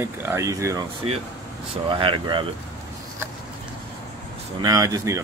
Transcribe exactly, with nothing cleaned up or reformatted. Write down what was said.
I usually don't see it, so I had to grab it. So now I just need to